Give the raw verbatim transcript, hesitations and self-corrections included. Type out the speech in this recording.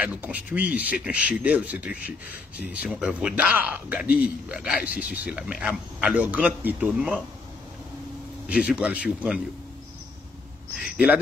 Nous construit, c'est un chef-d'œuvre, c'est un, c'est une œuvre d'art, regardez, bagay, c'est ceci, cela. Mais à, à leur grand étonnement, Jésus va le surprendre. Et la